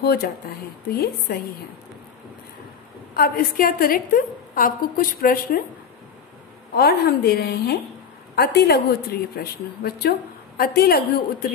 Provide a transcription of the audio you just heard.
हो जाता है, तो ये सही है। अब इसके अतिरिक्त आपको कुछ प्रश्न और हम दे रहे हैं। अति लघु उत्तरीय प्रश्न। बच्चों, अति लघु उत्तरीय।